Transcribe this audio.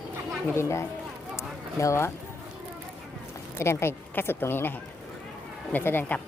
มีดินด้วย เดี๋ยว จะเดินไปแค่สุดตรงนี้นะฮะ เดี๋ยวจะเดินกลับ